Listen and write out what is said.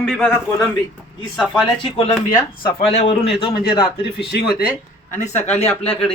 कोलंबी बघा, कोलंबी ही सफाल्याची कोलंबी आहे. सफाल्यावरून येतो, म्हणजे रात्री फिशिंग होते आणि सकाळी आपल्याकडे.